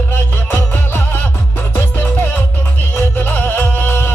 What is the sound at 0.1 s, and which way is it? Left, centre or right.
Music, left.